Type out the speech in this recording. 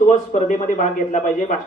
स्पर्धेमध्ये भाग घेतला पाहिजे.